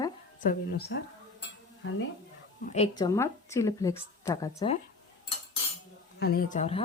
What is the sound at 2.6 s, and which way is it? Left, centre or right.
A woman's voice, centre.